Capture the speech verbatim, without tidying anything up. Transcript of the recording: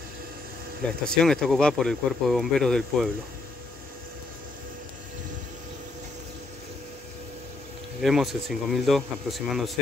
La estación está ocupada por el cuerpo de bomberos del pueblo. Vemos el cinco mil dos aproximándose.